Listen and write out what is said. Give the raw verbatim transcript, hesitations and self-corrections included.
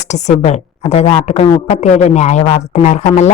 ജസ്റ്റിസിബിൾ. അതായത് ആർട്ടിക്കിൾ മുപ്പത്തിയേഴ് ന്യായവാദത്തിന് അർഹമല്ല.